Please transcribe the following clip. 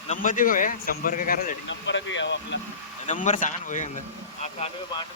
Number देऊ का भैया संपर्क करायसाठी? नंबर बी घ्यावा आपला. नंबर सांगा ना भैया. 98 92.